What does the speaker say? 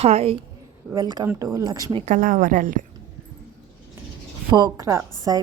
Hi, welcome to Lakshmi Kala world. Pokhara.